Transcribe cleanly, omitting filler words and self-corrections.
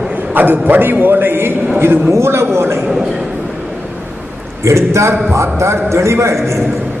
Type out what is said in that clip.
அது படி ஓலை, இது மூல ஓலை. எடுத்தார், பார்த்தார், தெளிவா எழுதியிருக்கு.